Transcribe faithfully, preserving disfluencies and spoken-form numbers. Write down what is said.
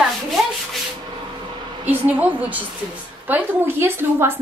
Грязь из него вычистились. Поэтому, если у вас